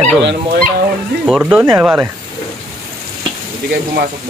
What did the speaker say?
Wala naman kayo nahuli din. Puro doon yan, pare. Hindi kayo pumasok.